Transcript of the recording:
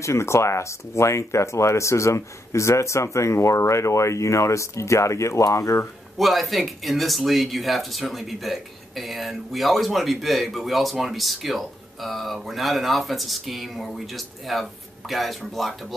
In the class, length, athleticism, is that something where right away you noticed you got to get longer? Well, I think in this league you have to certainly be big. And we always want to be big, but we also want to be skilled. We're not an offensive scheme where we just have guys from block to block.